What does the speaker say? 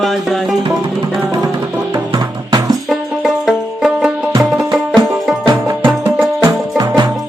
যায় না।